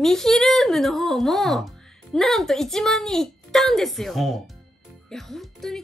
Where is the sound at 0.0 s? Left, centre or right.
Centre.